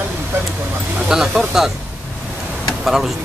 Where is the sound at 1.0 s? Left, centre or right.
Centre.